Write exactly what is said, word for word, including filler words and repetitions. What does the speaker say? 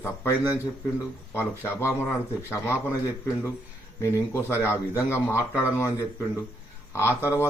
తప్పైందని చెప్పిండు. వాళ్ళు క్షమాపణ అడిగితే క్షమాపణ చెప్పిండు. నేను ఇంకోసారి ఆ విధంగా మాట్లాడను అని చెప్పిండు. ఆ తర్వాత.